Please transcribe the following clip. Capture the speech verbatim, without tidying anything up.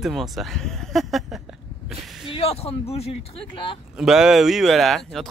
Exactement ça. Il est en train de bouger le truc là. Bah oui, voilà. Il est en